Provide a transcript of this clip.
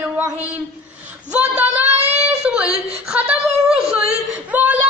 रहीम। वो दनाए सुबुल खत्म रुसुल मौला।